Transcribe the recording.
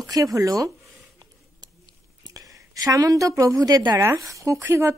পদক্ষেপ হল সামন্ত প্রভুদের দ্বারা কুক্ষিগত।